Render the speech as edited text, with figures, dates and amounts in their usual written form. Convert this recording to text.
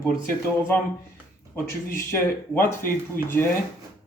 Porcję, to wam oczywiście łatwiej pójdzie.